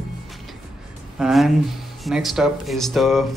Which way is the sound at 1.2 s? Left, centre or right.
Centre.